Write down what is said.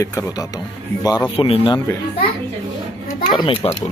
देखकर बताता हूँ। 1299। पर मैं एक बात बोलूँ।